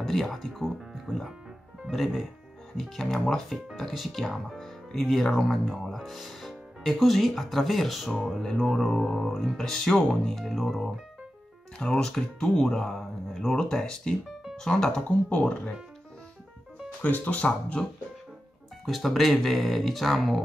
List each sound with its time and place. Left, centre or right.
0.0 s speech: centre
9.6 s speech: centre
11.8 s speech: centre
17.0 s speech: left
18.9 s speech: centre